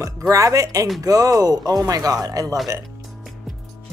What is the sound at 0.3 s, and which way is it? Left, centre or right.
Speech, right.